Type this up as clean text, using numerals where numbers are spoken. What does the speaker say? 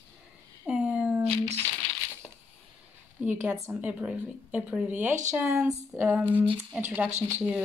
And you get some abbreviations, introduction to